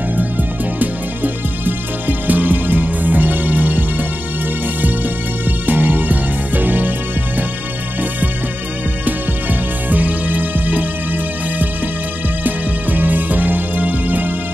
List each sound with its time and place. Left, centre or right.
0.2 s music: right
5.7 s music: right
9.0 s music: right
12.4 s music: right